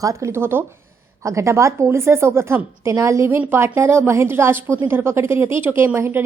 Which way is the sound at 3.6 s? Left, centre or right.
Right.